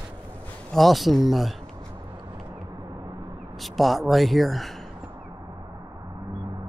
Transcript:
Awesome spot right here.